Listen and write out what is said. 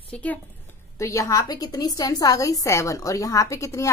ठीक है, तो यहाँ पे कितनी स्टेम्स आ गई, 7, और यहाँ पे कितनी